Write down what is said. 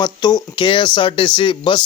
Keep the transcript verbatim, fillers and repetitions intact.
ಮತ್ತು K S R T C bus.